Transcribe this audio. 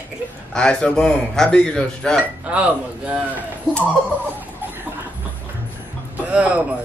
Alright, so boom. How big is your strap? Oh my god. Oh my.